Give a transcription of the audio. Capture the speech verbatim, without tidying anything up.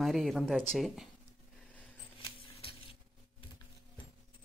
மாதிரி இருந்தாச்சு.